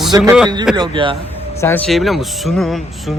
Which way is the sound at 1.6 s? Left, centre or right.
Centre.